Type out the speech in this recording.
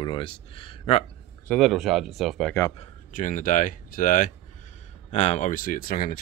Noise. Right, so that'll charge itself back up during the day today. Obviously it's not going to